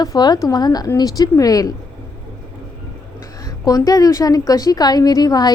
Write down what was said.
फळ तुम्हाला निश्चित मिळेल. कोणत्या दिवशी आणि कशी काळी मिरी.